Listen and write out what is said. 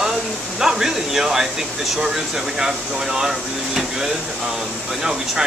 Not really. You know, I think the short ribs that we have going on are really, really good. But no, we try.